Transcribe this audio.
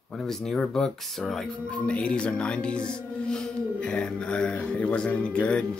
One of his newer books, or like from the 80s or 90s, and it wasn't any good.